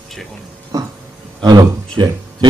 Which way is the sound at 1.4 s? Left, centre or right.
Right.